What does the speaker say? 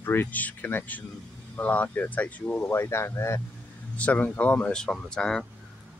Bridge connection malarkey that takes you all the way down there, 7 kilometres from the town.